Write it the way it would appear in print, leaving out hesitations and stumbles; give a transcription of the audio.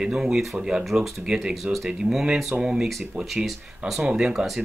They don't wait for their drugs to get exhausted. The moment someone makes a purchase, and some of them can say